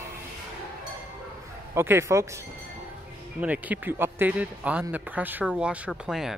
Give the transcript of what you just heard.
Okay, folks, I'm gonna keep you updated on the pressure washer plan.